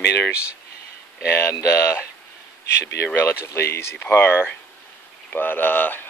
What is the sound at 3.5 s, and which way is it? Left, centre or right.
Speech, left.